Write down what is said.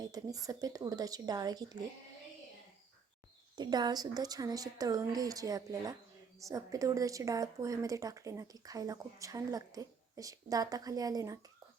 इथं मी सफेद उडदाची डाळ घेतली. ती डाळसुद्धा छान अशी तळून घ्यायची आहे आपल्याला. सफेद उडदाची डाळ पोह्यामध्ये टाकली ना की खायला खूप छान लागते. अशी दाताखाली आले ना की खूप.